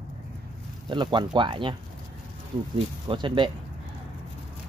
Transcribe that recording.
Rất là quằn quại nhá. Rụt rịt có chân bệ.